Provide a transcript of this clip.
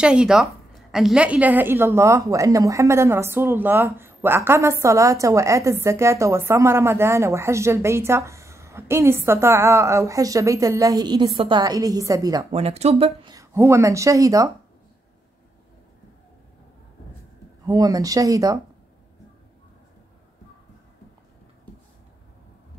شهد أن لا إله إلا الله وأن محمدا رسول الله وأقام الصلاة وآتى الزكاة وصام رمضان وحج البيت إن استطاع، أو حج بيت الله إن استطاع إليه سبيلا. ونكتب هو من شهد.